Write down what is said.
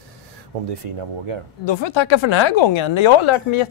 Om det är fina vågor. Då får jag tacka för den här gången. Jag har lärt mig.